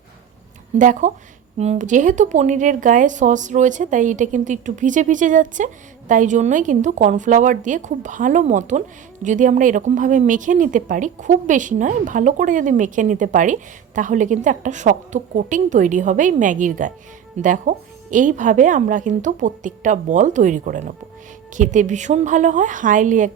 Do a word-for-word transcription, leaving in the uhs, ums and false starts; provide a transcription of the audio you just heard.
দেখো, যেহেতু পনিরের গায়ে সস রয়েছে তাই এটা কিন্তু একটু ভিজে ভিজে যাচ্ছে, তাই জন্যই কিন্তু কর্নফ্লাওয়ার দিয়ে খুব ভালো মতন যদি আমরা এরকমভাবে মেখে নিতে পারি, খুব বেশি নয়, ভালো করে যদি মেখে নিতে পারি তাহলে কিন্তু একটা শক্ত কোটিং তৈরি হবে এই ম্যাগির গায়ে। দেখো, এইভাবে আমরা কিন্তু প্রত্যেকটা বল তৈরি করে নেব। খেতে ভীষণ ভালো হয়, হাইলি।